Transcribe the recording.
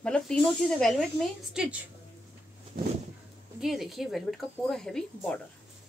मतलब तीनों चीजें वेलवेट में स्टिच। ये देखिए वेलवेट का पूरा हैवी बॉर्डर।